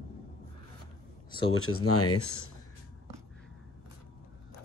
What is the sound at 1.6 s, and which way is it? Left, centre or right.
Speech, left.